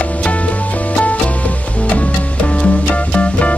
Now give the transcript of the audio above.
(no speech)